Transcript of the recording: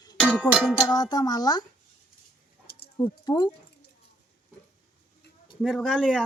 ఇది కొట్టిన తర్వాత మళ్ళా ఉప్పు, మిరపకాయలు.